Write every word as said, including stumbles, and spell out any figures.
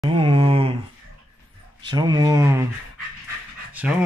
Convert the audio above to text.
小五，小五，小五。